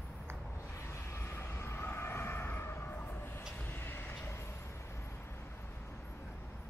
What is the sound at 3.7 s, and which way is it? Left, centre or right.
Vehicle, left.